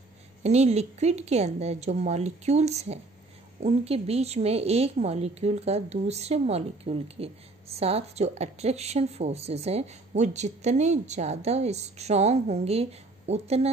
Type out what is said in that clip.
यानी लिक्विड के अंदर जो मॉलिक्यूल्स हैं उनके बीच में एक मॉलिक्यूल का दूसरे मॉलिक्यूल के साथ जो अट्रैक्शन फोर्सेस हैं वो जितने ज़्यादा स्ट्रॉन्ग होंगे उतना।